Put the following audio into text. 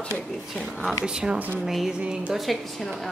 Check this channel out. This channel is amazing. Go check the channel out.